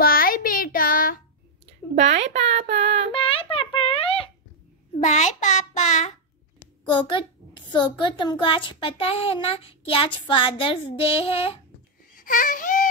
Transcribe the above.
Bye बेटा। Bye पापा। Bye पापा। बाय पापा। कोको सोको, तुमको आज पता है ना कि आज फादर्स डे है? हाँ।